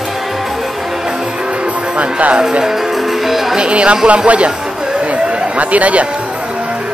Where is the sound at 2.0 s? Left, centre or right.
Right.